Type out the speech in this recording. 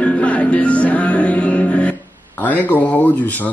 By design. I ain't gonna hold you, son.